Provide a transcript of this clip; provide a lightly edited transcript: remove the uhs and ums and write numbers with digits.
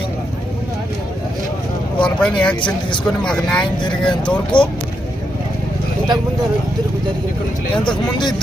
వాళ్ళపైన యాక్షన్ తీసుకొని మాకు న్యాయం జరిగేంత వరకు. ఇంతకుముందు.